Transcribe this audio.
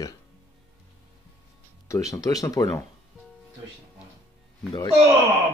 Точно, точно понял? Точно понял. Давай.